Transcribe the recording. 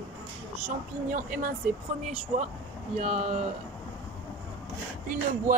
Champignons émincés, premier choix. Il y a une boîte.